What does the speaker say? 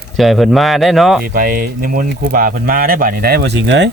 ຊ່ວຍเพิ่นมาได้เนาะ สิไปนิมนต์ครูบาเพิ่นมาได้บัดนี้ได้บ่สิงเอ้ย